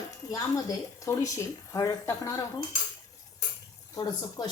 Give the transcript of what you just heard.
यामध्ये थोडीशी हळद टाकणार आहोत, थोडंसं.